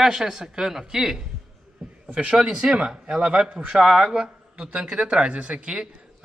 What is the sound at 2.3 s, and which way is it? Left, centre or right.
Speech, centre.